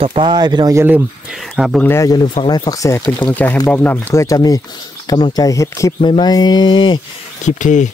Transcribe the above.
ຕໍ່ໄປ ພີ່ນ້ອງຢ່າລືມ ເບິ່ງແລ້ວຢ່າລືມຝາກໄລຝາກແຊເປັນກຳລັງໃຈໃຫ້ບ່າວນຳ ເພື່ອຈະມີກຳລັງໃຈເຮັດຄລິບໃໝ່ໆ ຄລິບທີ່